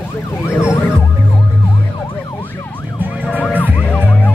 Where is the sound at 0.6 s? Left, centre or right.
Left.